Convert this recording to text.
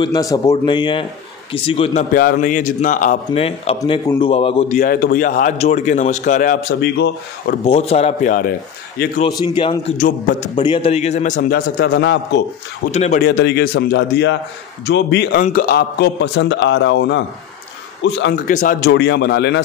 इतना सपोर्ट नहीं है, किसी को इतना प्यार नहीं है जितना आपने अपने कुंडू बाबा को दिया है। तो भैया हाथ जोड़ के नमस्कार है आप सभी को और बहुत सारा प्यार है। ये क्रॉसिंग के अंक जो बढ़िया तरीके से मैं समझा सकता था ना आपको, उतने बढ़िया तरीके से समझा दिया। जो भी अंक आपको पसंद आ रहा हो ना, उस अंक के साथ जोड़ियां बना लेना।